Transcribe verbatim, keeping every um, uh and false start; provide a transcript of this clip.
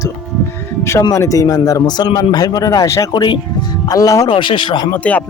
সম্মানিত ইমানদার মুসলমান ভাই বোনেরা, আশা করি আল্লাহর অশেষ রহমতে।